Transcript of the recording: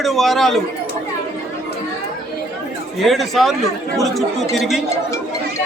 7 వారాలు 7 సార్లు గుడి చుట్టూ తిరిగి.